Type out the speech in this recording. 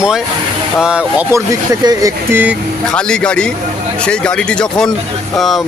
সময় অপর দিক থেকে একটি খালি গাড়ি, সেই গাড়িটি যখন